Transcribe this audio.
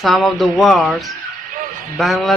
Some of the words.